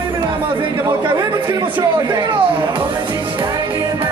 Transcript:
のまま全員でもう一回ウェーブ作りましょう。